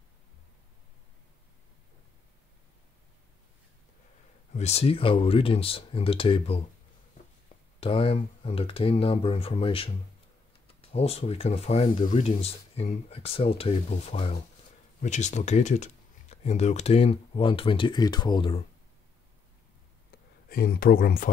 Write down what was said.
We see our readings in the table, time and octane number information. Also, we can find the readings in Excel table file, which is located in the Octane 128 folder in program file.